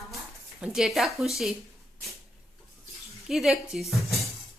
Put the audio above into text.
যেটা খুশি। কি দেখছিস?